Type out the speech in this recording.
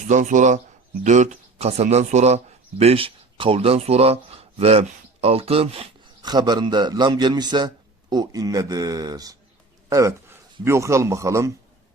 Sonra 4 kasemden sonra, 5 kavlden sonra ve 6 haberinde lam gelmişse o innedir. Evet, bir okuyalım bakalım.